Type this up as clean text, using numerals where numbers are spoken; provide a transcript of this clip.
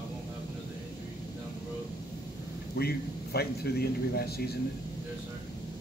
I won't have another injury down the road. Were you fighting through the injury last season? Yes, sir.